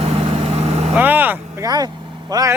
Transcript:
เป็นไงพอได้